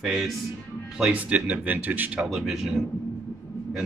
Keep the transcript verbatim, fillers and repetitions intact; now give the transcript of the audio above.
Face, placed it in a vintage television. And